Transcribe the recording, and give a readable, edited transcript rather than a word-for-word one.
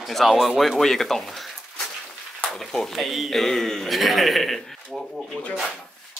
没事啊，我有一个洞，我的破皮。哎，我就。